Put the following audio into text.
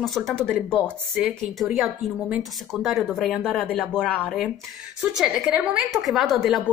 Soltanto delle bozze che in teoria in un momento secondario dovrei andare ad elaborare. Succede che nel momento che vado ad elaborare